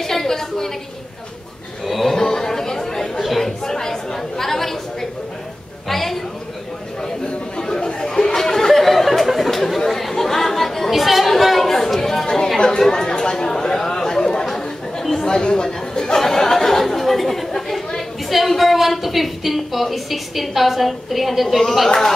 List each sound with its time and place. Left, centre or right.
0.0 s a sound: centre
1.9 s cattle: centre
2.1 s chatter: centre
3.2 s chatter: centre
3.6 s chatter: centre
5.9 s a sound: centre
7.6 s chatter: left
10.9 s music: centre
11.6 s chatter: centre
15.2 s speech: left
16.2 s chatter: centre
18.5 s a woman's voice: centre